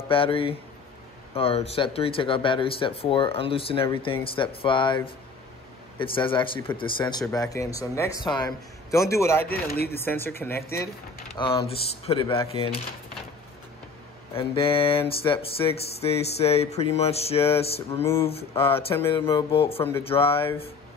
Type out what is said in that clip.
Battery, or step 3, take out battery. Step 4, unloosen everything. Step 5, it says actually put the sensor back in. So next time, don't do what I did and leave the sensor connected. Just put it back in. And then step 6, they say pretty much just remove 10 millimeter bolt from the drive.